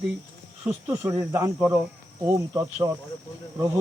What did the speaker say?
সুস্থ শরীর দান করো। ওম তৎসৎ প্রভু।